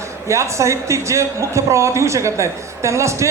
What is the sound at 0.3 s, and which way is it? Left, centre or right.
Speech, right.